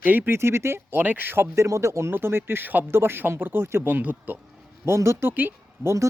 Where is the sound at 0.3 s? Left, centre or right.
Right.